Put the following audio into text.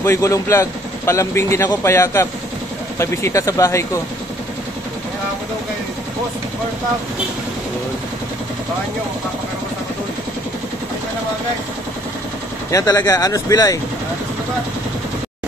Boy Gulong Vlog. Palambing din ako, payakap. Pabisita sa bahay ko. Kaya ako doon kay Boss Bertap. Abangan nyo, magpapakarwas ako doon. Pakita na mga guys. Yan talaga, Anos Bilay. Anos naman.